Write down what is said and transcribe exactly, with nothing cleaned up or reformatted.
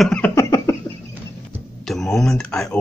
The moment I